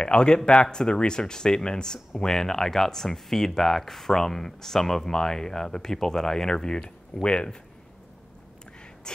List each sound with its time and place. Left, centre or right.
0.0 s speech: left